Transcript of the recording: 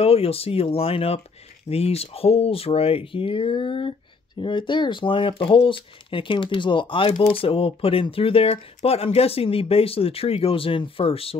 So you'll see you line up these holes right here. See right there, just line up the holes, and it came with these little eyebolts that we'll put in through there. But I'm guessing the base of the tree goes in first. So